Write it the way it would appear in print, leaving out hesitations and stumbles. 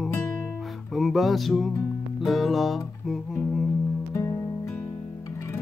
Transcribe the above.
membasuh lelahmu.